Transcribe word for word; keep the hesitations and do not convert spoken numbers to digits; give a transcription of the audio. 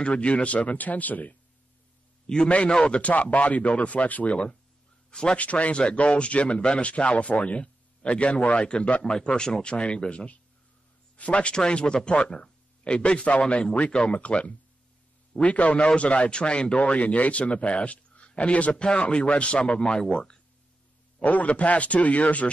Units of intensity. You may know of the top bodybuilder, Flex Wheeler. Flex trains at Gold's Gym in Venice, California, again where I conduct my personal training business. Flex trains with a partner, a big fellow named Rico McClinton. Rico knows that I trained Dorian Yates in the past, and he has apparently read some of my work. Over the past two years or